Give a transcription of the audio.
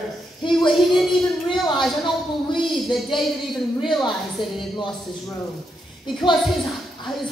He didn't even realize, I don't believe that David even realized that he had lost his robe. Because his